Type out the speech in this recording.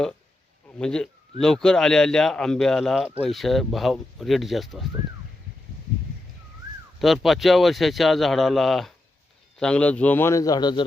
म्हणजे लवकर आलेल्या आंब्याला पैसे भाव रेट जास्त असतात. तर 5व्या वर्षाच्या झाडाला चांगलं जोमाने झाडं जर.